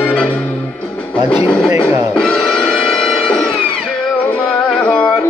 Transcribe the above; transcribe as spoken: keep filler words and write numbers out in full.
Van Chet Baker. Till my heart.